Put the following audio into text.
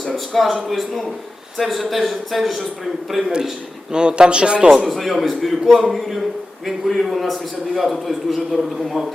Розкаже, тобто, ну, це вже щось прийме рішення. Ну там ще 100. Я лично знайомий з Бірюком Юрієм, він курірував нас 89-ту, тобто дуже добре допомагав.